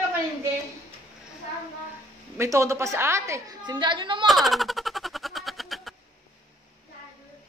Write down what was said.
Hindi. May todo pa si ate. Sindihan nyo naman.